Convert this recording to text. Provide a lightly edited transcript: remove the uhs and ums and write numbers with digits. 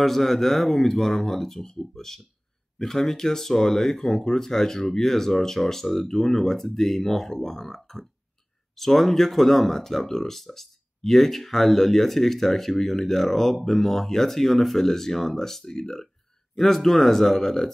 عرض ادب، امیدوارم حالتون خوب باشه. می‌خوایم یکی از سوالای کنکور تجربی 1402 نوبت دیماه رو با هم حل کنیم. سوال می‌گه کدام مطلب درست است؟ یک، حلالیت یک ترکیب یونی در آب به ماهیت یون فلزی آن بستگی داره. این از دو نظر غلطه.